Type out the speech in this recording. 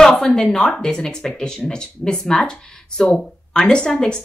More often than not, there's an expectation mismatch. So understand the